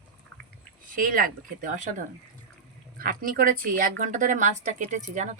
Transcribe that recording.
সেই লাগবে খেতে, অসাধারণ। খাটনি করেছি, 1 ঘন্টা ধরে মাছটা কেটেছি জানো তো।